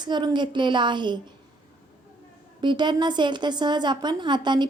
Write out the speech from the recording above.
करून घेतलेला आहे. बीटर नसेल तर सहज आपण हाताने.